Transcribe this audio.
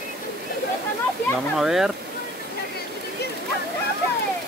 Vamos a ver.